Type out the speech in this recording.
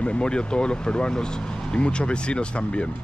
Memoria a todos los peruanos y muchos vecinos también.